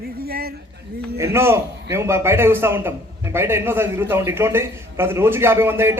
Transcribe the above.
ఎన్నో మేము బయట చూస్తూ ఉంటాం, మేము బయట ఎన్నో సార్లు తిరుగుతూ ఉంటాం. ఇట్లాంటి ప్రతి రోజుకి 50 మంది.